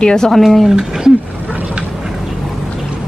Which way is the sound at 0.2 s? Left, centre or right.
Centre.